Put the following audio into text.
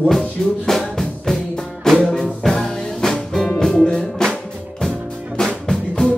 What you're trying to say. Well, it's silent and golden. You could.